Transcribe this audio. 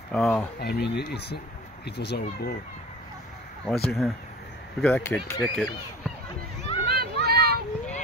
Oh. I mean, it was our ball. Was it? Huh? Look at that kid kick it.